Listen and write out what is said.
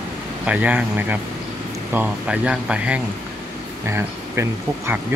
ปลาย่างนะครับ ก็ปลาย่างปลาแห้ง นะฮะเป็นพวกผัก